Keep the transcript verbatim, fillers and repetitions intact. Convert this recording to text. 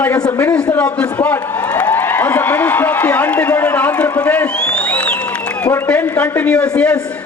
As a minister of this part, as a minister of the undivided Andhra Pradesh for ten continuous years.